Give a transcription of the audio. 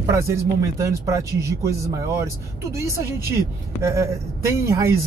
Prazeres momentâneos para atingir coisas maiores. Tudo isso a gente tem enraizado.